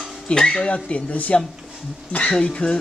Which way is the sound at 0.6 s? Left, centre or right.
Left.